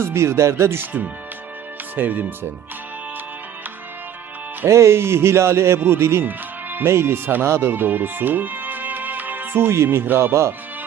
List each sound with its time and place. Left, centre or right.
0.0 s speech: right
2.0 s speech: right
4.6 s speech: right
6.2 s music: right
6.8 s speech: right
7.5 s music: right
9.6 s speech: right